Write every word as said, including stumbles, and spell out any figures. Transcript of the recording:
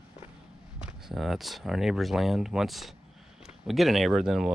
So that's our neighbor's land. Once we get a neighbor, then we'll